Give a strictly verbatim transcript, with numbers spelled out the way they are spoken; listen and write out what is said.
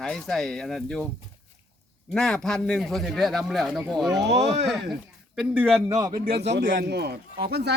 ถใส่อันนั้นอยู่ หน้าพันหนึ่งโซเซเดำแล้วเนาะพ่อ โอ้ย เป็นเดือนเนาะเป็นเดือนสองเดือน ออกพรรษา